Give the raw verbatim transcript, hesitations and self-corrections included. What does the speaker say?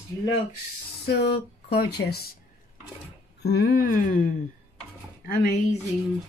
Looks so gorgeous. Mmm, amazing.